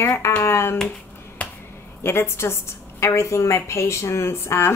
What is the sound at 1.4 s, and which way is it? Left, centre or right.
Finger snapping, left.